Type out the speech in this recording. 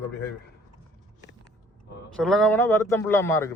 அப்படி ஹைவே ஸ்ரீலங்கா போனால் வருத்தம் ஃபுல்லாக மாறிடும்.